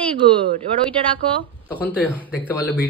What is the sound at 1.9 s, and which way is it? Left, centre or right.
Speech, centre.